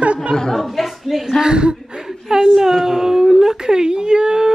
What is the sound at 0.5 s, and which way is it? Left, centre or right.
Speech, centre.